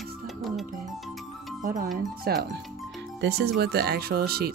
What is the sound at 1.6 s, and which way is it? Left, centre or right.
Speech, right.